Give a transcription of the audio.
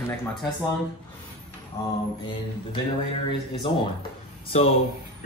Connect my test lung, and the ventilator is on. So.